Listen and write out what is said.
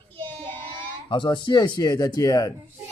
好，说谢谢，再见。